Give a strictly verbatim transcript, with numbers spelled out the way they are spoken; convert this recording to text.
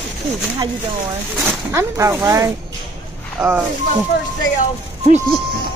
Excuse me, how you doing? I'm all right. Uh, It's my first day off.